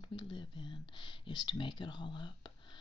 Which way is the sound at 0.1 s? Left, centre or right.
Centre.